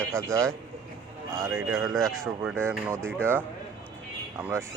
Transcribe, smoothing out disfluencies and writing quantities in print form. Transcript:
দেখা যায়। আর এটা হলো 100 ফিটের নদীটা। আমরা।